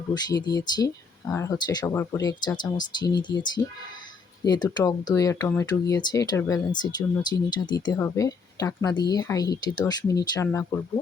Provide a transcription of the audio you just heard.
বসিয়ে দিয়েছি। আর হচ্ছে সবার পরে 1 চা চামচ চিনি দিয়েছি। যেহেতু টক দই আর টমেটো গিয়েছে, এটার ব্যালেন্সের জন্য চিনিটা দিতে হবে। ঢাকনা দিয়ে হাই হিটে 10 মিনিট রান্না করব।